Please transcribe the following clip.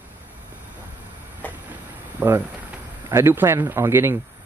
But I do plan on getting